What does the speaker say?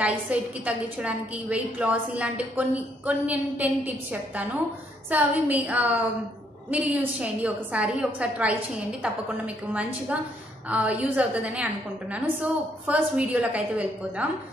ఐసైట్కి తగ్గించడానికి, weight loss, ఇలాంటివి కొన్ని కొన్ని 10 టిప్స్ చెప్తాను. సో అవి మీరు యూజ్ చేయండి, ఒకసారి ట్రై చేయండి, తప్పకుండా మీకు మంచిగా యూజ్ అవుతుందని అనుకుంటున్నాను. సో ఫస్ట్ వీడియోలోకి అయితే వెళ్ళిపోదాం.